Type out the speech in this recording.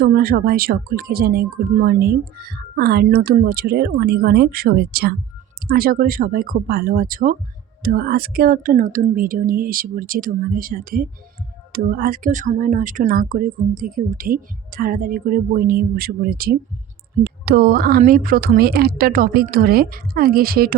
তোমরা সবাই সকলকে জানাই গুড মর্নিং আর নতুন বছরের অনেক অনেক শুভেচ্ছা। আশা করি সবাই খুব ভালো আছো। তো আজকেও একটা নতুন ভিডিও নিয়ে এসে পড়েছি তোমাদের সাথে। তো আজকেও সময় নষ্ট না করে ঘুম থেকে উঠেই তাড়াতাড়ি করে বই নিয়ে বসে পড়েছি। তো আমি প্রথমে একটা টপিক ধরে আগে সেই।